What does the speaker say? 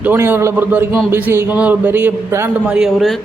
தோனி அவர்களை பொறுத்த வரைக்கும் பிசிசிஐக்கு வந்து ஒரு பெரிய பிராண்டு மாதிரி அவர்.